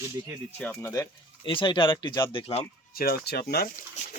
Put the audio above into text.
দেখিয়ে দিচ্ছি আপনাদের। এই সাইডে আর একটি জাত দেখলাম, সেটা হচ্ছে আপনার।